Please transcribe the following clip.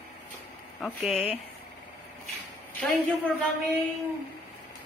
Okay. Thank you for coming.